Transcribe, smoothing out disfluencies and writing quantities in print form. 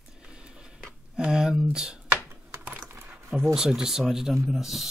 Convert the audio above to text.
And I've also decided I'm going to